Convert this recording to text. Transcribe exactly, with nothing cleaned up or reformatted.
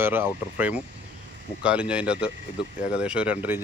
Outer ഫ്രെയിമും മുക്കാലിഞ്ച് അതിന്റെ അകത്ത് ഇതും ഏകദേശം ഒരു രണ്ടര ഇഞ്ച്.